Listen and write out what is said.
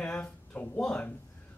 to 1.